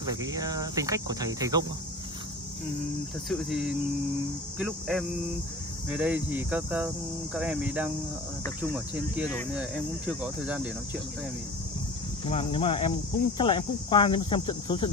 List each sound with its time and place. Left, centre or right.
0.0 s speech: centre
3.3 s speech: centre
12.3 s speech: centre